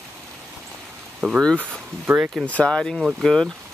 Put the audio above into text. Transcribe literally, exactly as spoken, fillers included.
The roof, brick and siding look good.